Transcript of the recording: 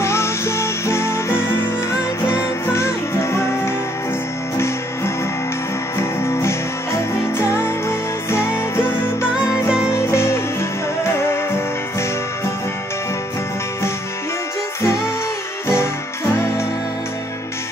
All choked up and I can't find the words. Every time we say goodbye, baby, it hurts. You just say the time.